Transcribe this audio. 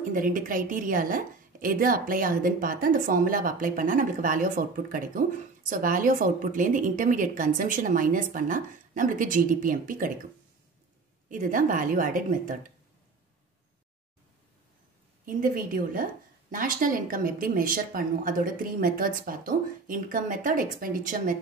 இந்த ரெண்டு க்ரைட்டீரியாவில் எது அப்ளை ஆகுதுன்னு பார்த்தா அந்த ஃபார்முலாவை அப்ளை பண்ணால் நம்மளுக்கு value of output கிடைக்கும். So value of அவுட்புட்லேருந்து intermediate கன்சம்ஷனை minus பண்ணால் நம்மளுக்கு ஜிடிபிஎம்பி கிடைக்கும். இதுதான் value added method. இந்த வீடியோவில் நேஷ்னல் இன்கம் எப்படி மெஷர் பண்ணும் அதோட த்ரீ மெத்தட்ஸ் பார்த்தோம். Income method, expenditure method.